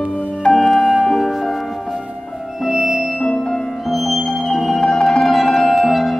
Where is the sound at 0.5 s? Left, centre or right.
Centre.